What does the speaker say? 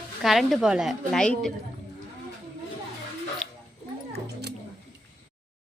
Current போல light.